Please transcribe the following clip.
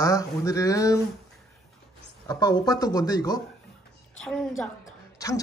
오늘은 아빠 못 봤던 건데 이거? 창작.